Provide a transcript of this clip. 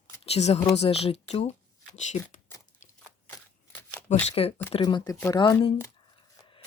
Чи загроза життю, чи важке отримати поранення.